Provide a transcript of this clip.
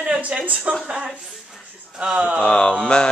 No gentle Max. Oh, Max.